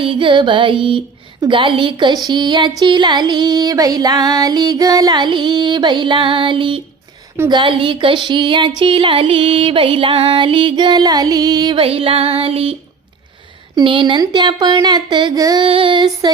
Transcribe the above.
ग बाई, गाली कशी याची लाली बैलाली ग लाली बैलाली, गाली कशी याची लाली बैलाली ग लाली बैलाली. नेनंत्यापणात ग.